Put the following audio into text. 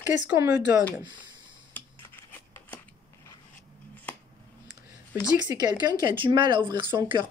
Qu'est-ce qu'on me donne? Je me dis que c'est quelqu'un qui a du mal à ouvrir son cœur.